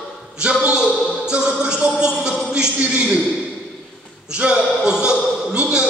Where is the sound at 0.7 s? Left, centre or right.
Centre.